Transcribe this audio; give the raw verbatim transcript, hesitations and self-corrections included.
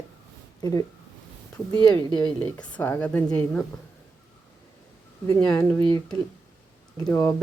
ഒരു പുതിയ വീഡിയോയിലേക്ക് സ്വാഗതം ചെയ്യുന്നു. ഇത് ഞാൻ വീട്ടിൽ ഗ്രോ.